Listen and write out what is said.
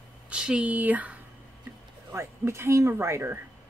She, like, became a writer.